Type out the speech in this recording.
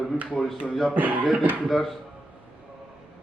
Bir koalisyon yapmayı reddettiler.